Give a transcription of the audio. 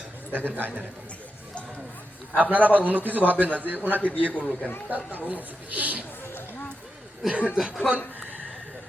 দেখেন কায়দাটা। আপনারা আবার অন্য কিছু ভাববেন না যে ওনাকে বিয়ে করলো কেন, তার কারণ আছে। যখন